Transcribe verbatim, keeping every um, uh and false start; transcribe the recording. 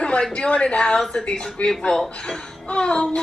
Am I doing in the house with these people? Oh.